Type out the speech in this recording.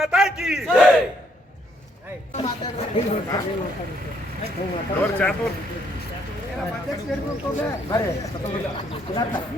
ಮಾತಾ ಕಿ.